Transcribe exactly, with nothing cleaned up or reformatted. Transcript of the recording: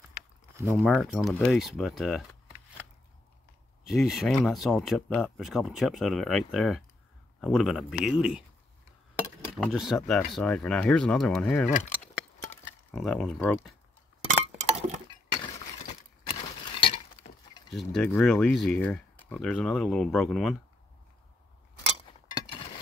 No marks on the base, but uh, geez, shame that's all chipped up. There's a couple chips out of it right there. That would have been a beauty. I'll just set that aside for now. Here's another one here. Look. Oh, that one's broke. Just dig real easy here. Oh, there's another little broken one.